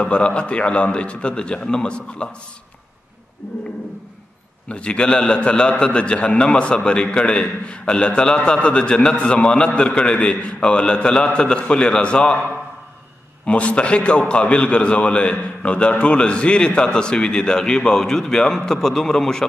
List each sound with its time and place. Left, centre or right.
0.0 s a man's voice: left
4.6 s a man's voice: left
13.5 s a man's voice: left; by 19.4 s centre